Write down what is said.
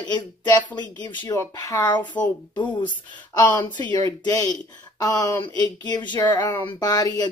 It definitely gives you a powerful boost to your day. It gives your body a